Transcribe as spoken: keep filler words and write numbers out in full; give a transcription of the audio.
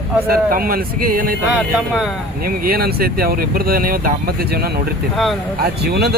Sir, ತಮ್ಮ ಮನಸ್ಸಿಗೆ ಏನೈತೆ ಹಾ, ಅದನ್ನ ಹೇಳ್ರಿ. ನಿಮ್ಗೆ ಏನ್ ಅನ್ಸೈತಿ? ಅವ್ರ ಇಬ್ಬರದು ನೀವು ದಾಂಪತ್ಯ ಜೀವನ ನೋಡಿರ್ತೀರಿ. ಹಾಂ. ಆ ಜೀವನದ.